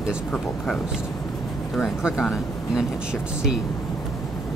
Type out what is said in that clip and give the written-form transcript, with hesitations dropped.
This purple post. So we're going to click on it and then hit Shift C.